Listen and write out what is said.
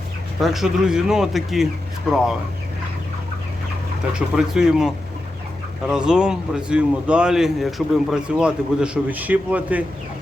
Так що, друзі, ну такі справи. Так що працюємо разом, працюємо далі. Якщо будемо працювати, буде що відщіпувати.